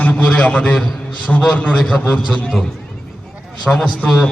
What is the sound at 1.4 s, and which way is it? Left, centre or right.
Speech, centre.